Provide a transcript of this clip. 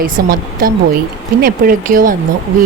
പൈസ മൊത്തം പോയി. പിന്നെ എപ്പോഴൊക്കെയോ വന്നു.